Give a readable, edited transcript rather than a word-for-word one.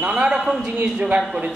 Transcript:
নানা রকম জিনিস জোগাড় করেছে।